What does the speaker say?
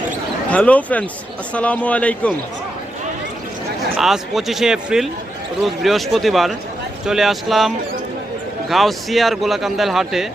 Hello friends, আসসালামু আলাইকুম। আজ 25শে এপ্রিল, রোজ বৃহস্পতিবার চলে আসলাম গাউসিয়ার গোলাকান্দাইল হাটে।